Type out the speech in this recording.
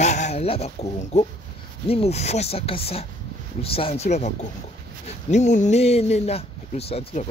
Bala ba Kongo, ni mu fwasakasa lusansu lwa Bakongo, ni mu nenena lusansu lwa